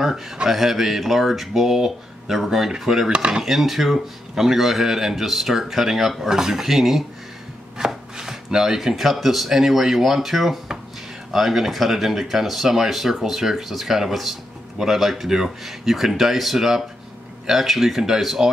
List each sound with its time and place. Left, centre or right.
0.5 s speech: centre
3.1 s dishes: right
3.4 s speech: centre
7.7 s chopping: centre
11.3 s speech: centre